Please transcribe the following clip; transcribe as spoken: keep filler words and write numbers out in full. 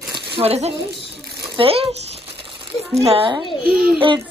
What is it? Fish? No. It's